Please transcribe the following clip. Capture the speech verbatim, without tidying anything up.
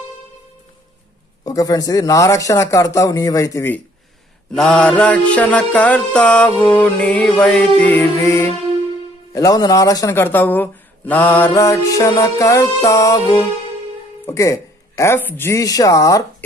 Okay friends, ఇది నా రక్షణ కర్తావు నీవైతివి, నా రక్షణ కర్తావు నీవైతివి. ఎలా ఉంది నా రక్షణ కర్తావు? నా రక్షణ కర్తావు. Okay, F G sharp.